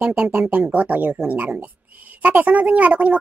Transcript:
点点点点5という風になるんです。さて、その図にはどこにも